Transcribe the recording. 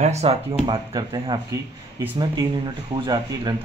साथियों, हम बात करते हैं आपकी, इसमें 3 यूनिट हो जाती है। ग्रंथ।